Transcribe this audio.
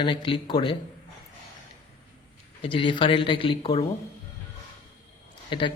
এখানে ক্লিক করে এই যে রেফারেলটায় ক্লিক করব। এটা।